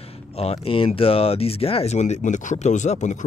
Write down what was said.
And these guys, when the crypto's up, when the